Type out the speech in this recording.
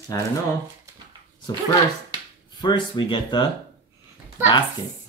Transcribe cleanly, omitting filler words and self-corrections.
I don't know. So first we get the basket.